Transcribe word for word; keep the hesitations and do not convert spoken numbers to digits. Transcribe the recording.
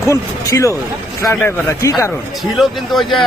কোন ছিল ট্রাক ড্রাইভাররা, কি কারণ? ছিল কিন্তু ওই যে।